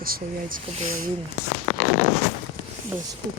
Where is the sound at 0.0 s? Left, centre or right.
Right.